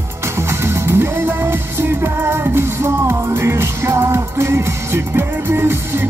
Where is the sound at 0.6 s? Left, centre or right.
Right.